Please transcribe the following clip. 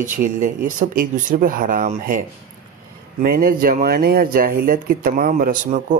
छील ले, ये सब एक दूसरे पे हराम है। मैंने ज़माने या जाहिलियत की तमाम रस्मों को।